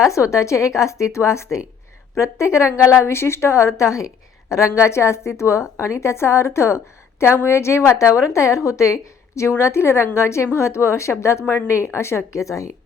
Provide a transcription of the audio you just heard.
स्वतःचे एक अस्तित्व असते. प्रत्येक रंगाला विशिष्ट अर्थ आहे. रंगाचे अस्तित्व आणि त्याचा अर्थ, त्यामुळे जे वातावरण तयार होते, जीवनातील रंगांचे महत्त्व शब्दात मांडणे अशक्यच आहे.